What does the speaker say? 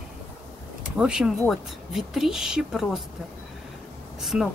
В общем, вот, ветрище просто с ног.